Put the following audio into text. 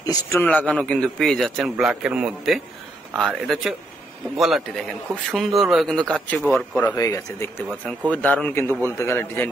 Stone লাগানো কিন্তু পেয়ে যাচ্ছেন ব্ল্যাকের মধ্যে। আর এটা হচ্ছে গলাটি দেখেন, খুব সুন্দরভাবে কিন্তু কাজ ওয়ার্ক করা হয়ে গেছে, দেখতে পাচ্ছেন খুবই দারুণ কিন্তু বলতে গেলে ডিজাইন।